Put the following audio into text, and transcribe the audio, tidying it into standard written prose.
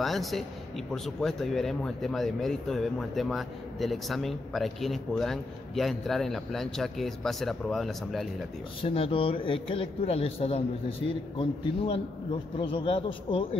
Avance y por supuesto ahí veremos el tema de méritos, veremos el tema del examen para quienes podrán ya entrar en la plancha que va a ser aprobado en la Asamblea Legislativa. Senador, ¿qué lectura le está dando? Es decir, ¿continúan los prorrogados o